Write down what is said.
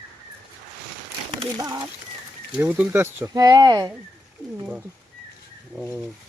লেবু তুলতে আসছো? হ্যাঁ। ও।